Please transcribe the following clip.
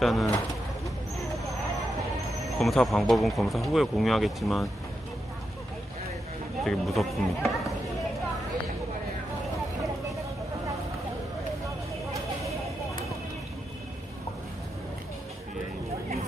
일단은 검사 방법은 검사 후에 공유하겠지만 되게 무섭습니다.